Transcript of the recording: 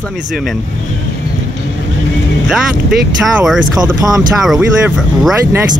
Let me zoom in. That big tower is called the Palm Tower. We live right next